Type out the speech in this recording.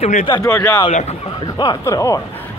Un'età tua gaula, 4 ore.